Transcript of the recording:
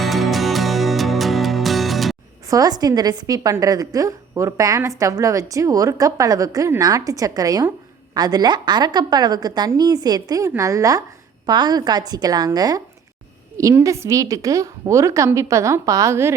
First இந்த recipe பண்ணுறதுக்கு ஒரு பேனை ஸ்டவ்வில் வச்சு ஒரு கப் அளவுக்கு நாட்டு சர்க்கரையும் அதில் அரை கப் அளவுக்கு தண்ணியும் சேர்த்து நல்லா பாகு காய்ச்சிக்கலாங்க. இந்த ஸ்வீட்டுக்கு ஒரு கம்பி பதம் பாகு.